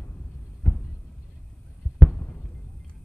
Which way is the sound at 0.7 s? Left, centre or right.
Centre.